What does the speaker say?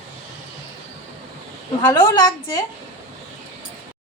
ভালোও লাগছে।